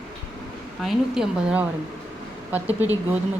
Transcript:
550 ரூபா வருங்க. 10 பிடி கோதுமை.